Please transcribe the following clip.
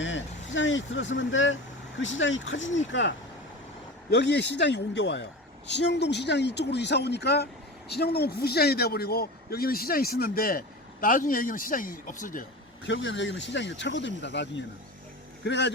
시장이 들어서는데 그 시장이 커지니까 여기에 시장이 옮겨와요. 신영동 시장이 이쪽으로 이사 오니까 신영동은 구시장이 돼버리고 여기는 시장이 있었는데 나중에 여기는 시장이 없어져요. 결국에는 여기는 시장이 철거됩니다. 나중에는. 그래가지고.